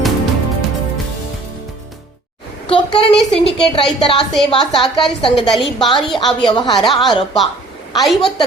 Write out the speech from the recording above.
Kokkarne syndicate ರೈತರ ಸೇವಾ ಸಹಕಾರಿ ಸಂಘದಲ್ಲಿ ಭಾರೀ ಅವ್ಯವಹಾರ ಆರೋಪ. 50.